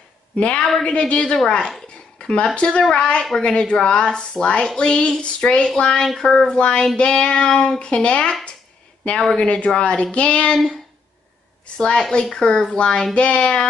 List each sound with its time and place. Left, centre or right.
0.4 s a woman's voice: left
6.4 s a woman's voice: centre
9.4 s speech: left
11.6 s a woman's voice: centre